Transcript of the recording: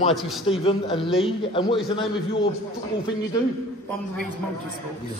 Mighty Stephen and Lee. And what is the name of your football thing you do? Bumblebees Multisport.